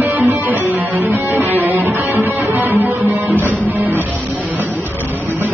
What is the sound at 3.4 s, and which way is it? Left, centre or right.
Music, right.